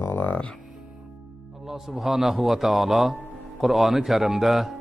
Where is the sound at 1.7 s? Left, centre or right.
Centre.